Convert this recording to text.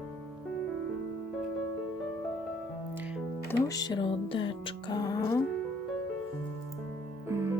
Do środeczka.